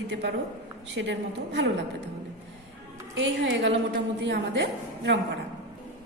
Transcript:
দিতে পারো শেডের মতো, ভালো লাগবে তাহলে। এই হয়ে গেল মোটামুটি আমাদের রং করা।